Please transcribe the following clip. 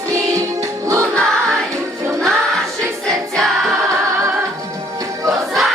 Лунають у наших серцях.